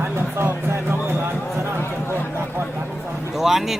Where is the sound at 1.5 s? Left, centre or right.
Right.